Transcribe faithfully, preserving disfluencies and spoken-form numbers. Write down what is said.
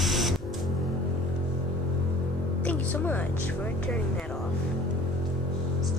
Thank you so much for turning that off.